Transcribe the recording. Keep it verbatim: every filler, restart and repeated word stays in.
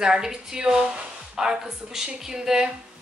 Bitiyor. Arkası bu şekilde.